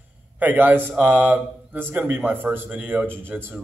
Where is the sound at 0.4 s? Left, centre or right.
Right.